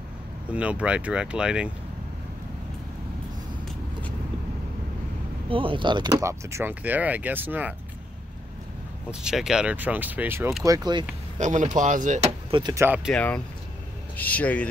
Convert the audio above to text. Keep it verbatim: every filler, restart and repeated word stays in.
With no bright direct lighting. Oh, I thought I could pop the trunk there. I guess not. Let's check out our trunk space real quickly. I'm gonna pause it, put the top down, show you the